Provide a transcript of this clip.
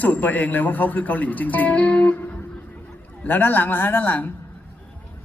สูจน์ตัวเองเลยว่าเขาคือเกาหลีจริง ๆ แล้วด้านหลังล่ะฮะด้านหลัง